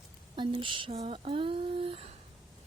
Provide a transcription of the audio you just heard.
Ano siya? Ah.